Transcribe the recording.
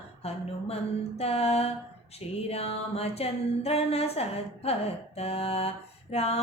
ಹನುಮಂತ, ಶ್ರೀರಾಮಚಂದ್ರನ ಸದ್ಭಕ್ತ.